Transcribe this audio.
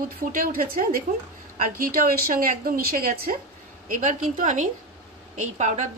দুধ ফুটে উঠেছে দেখুন, আর ঘিটাও এর সঙ্গে একদম মিশে গেছে। এবার কিন্তু আমি এই পাউডার।